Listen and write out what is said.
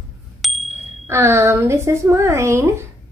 This is mine.